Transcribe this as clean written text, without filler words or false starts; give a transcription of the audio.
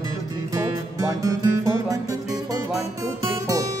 2 3 4 1 2 3 4 1 2 3 4 1 2 3 4।